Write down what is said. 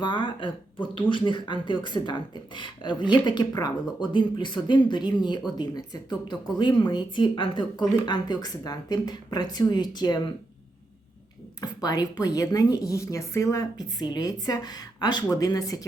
Два потужних антиоксиданти. Є таке правило: 1 плюс 1 дорівнює 11. Тобто, коли антиоксиданти працюють в парі, в поєднанні, їхня сила підсилюється аж в 11.